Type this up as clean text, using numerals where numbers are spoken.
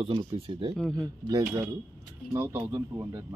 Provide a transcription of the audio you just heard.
1000 rupees ಇದೆ. ಹ್ಞೂ ಹ್ಞೂ ಬ್ಲೇಸರು ನಾವು 1200.